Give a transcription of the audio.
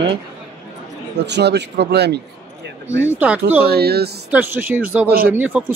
Zaczyna być problemik. Tak, tutaj jest. Też wcześniej już zauważyłem, nie fokus.